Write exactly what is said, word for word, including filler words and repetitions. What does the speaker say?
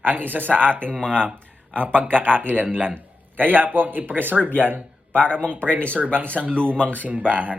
Ang isa sa ating mga ah, pagkakakilanlan. Kaya po ang i-preserve yan para mong preserve ang isang lumang simbahan.